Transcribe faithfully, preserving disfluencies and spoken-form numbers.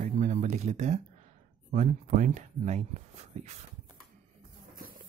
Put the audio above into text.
Side में number लिख लेते हैं one point nine five.